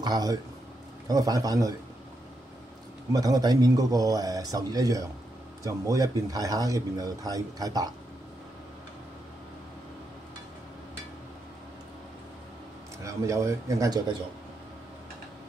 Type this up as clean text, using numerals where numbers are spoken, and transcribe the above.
下去，等佢反一反去，咁啊等個底面嗰個受熱一樣，就唔好一邊太黑，一邊又太白。係啦，咁啊由佢一陣間再繼續。